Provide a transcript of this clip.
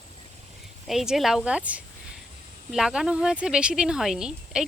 এই যে লাউ গাছ লাগানো হয়েছে, বেশি দিন হয়নি, এই।